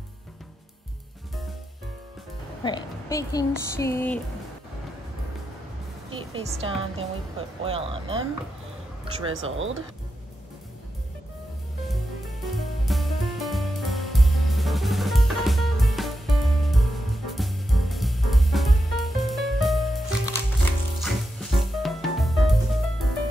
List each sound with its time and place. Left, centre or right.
2.6 s speech: centre
6.1 s a woman's voice: centre
9.3 s speech: right
12.5 s music: centre